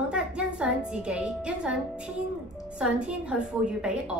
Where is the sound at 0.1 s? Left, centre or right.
Centre.